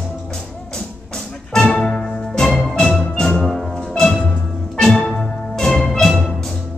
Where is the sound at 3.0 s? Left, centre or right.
Centre.